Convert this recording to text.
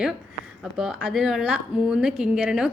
അപ്പോൾ അതിനുള്ള 3 കിങ്കരനോ.